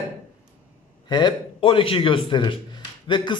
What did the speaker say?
Hep 12'yi gösterir. Ve kısa